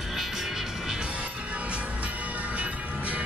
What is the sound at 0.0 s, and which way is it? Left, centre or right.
Music, centre.